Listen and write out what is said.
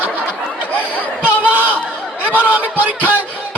বাবা, এবারও আমি পরীক্ষায়।